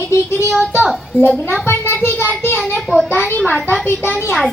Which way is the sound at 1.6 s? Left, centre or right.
Left.